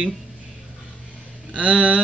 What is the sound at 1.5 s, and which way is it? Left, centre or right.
Speech, right.